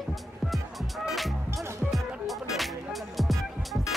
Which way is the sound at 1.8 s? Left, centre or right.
Centre.